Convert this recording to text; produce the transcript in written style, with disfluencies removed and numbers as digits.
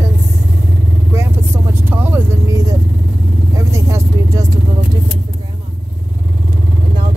Since Grandpa's so much taller than me that everything has to be adjusted a little different for Grandma. And now